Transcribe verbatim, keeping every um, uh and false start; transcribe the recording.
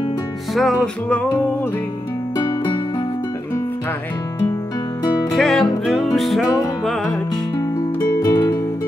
So slowly, and time can do so much.